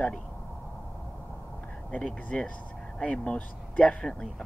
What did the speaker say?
Study that exists. I am most definitely a